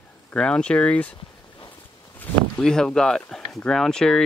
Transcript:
Ground cherries. We have got ground cherries.